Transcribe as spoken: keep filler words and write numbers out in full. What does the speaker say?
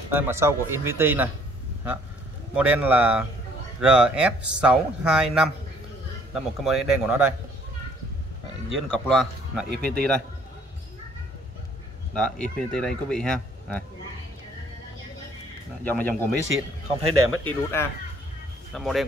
Đây, mặt sau của Infinity này. Đó. Model là R S sáu hai năm. Là một cái model đen của nó đây. Dưới cọc loa là Infinity đây. Đó, Infinity đây quý vị ha. Này. Đó, dòng là dòng của Mỹ xịn, không thấy đề made in u ét a. Đó, model.